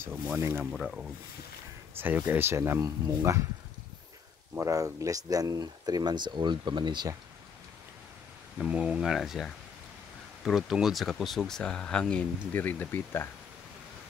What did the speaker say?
So mo ni nga mura og sayo kay siya na munga. Murag less than 3 months old pa man ni siya. Namunga na siya. Pero tungod sa kakusog sa hangin diri dapita.